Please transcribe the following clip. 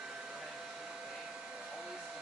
We're gonna go ahead and just hit okay. Always.